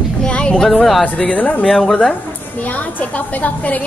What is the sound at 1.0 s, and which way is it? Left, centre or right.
A woman's voice, left.